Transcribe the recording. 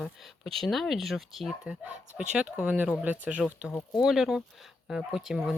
Починають жовтіти. Спочатку вони робляться жовтого кольору, потім вони